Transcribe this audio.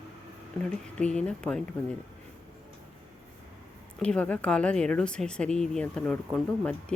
ನೋಡಿ, ಕ್ಲೀನಾಗಿ ಪಾಯಿಂಟ್ ಬಂದಿದೆ. ಇವಾಗ ಕಾಲರ್ ಎರಡೂ ಸೈಡ್ ಸರಿ ಇದೆಯಾ ಅಂತ ನೋಡಿಕೊಂಡು ಮಧ್ಯ.